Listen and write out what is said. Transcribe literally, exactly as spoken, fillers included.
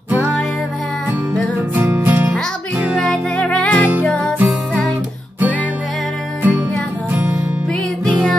Whatever happens, I'll be right there at your side. We're better together. Beat the